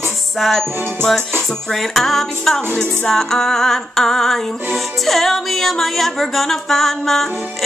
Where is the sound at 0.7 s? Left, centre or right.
Right.